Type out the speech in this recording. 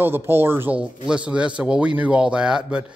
The pollers will listen to this and, well, we knew all that, but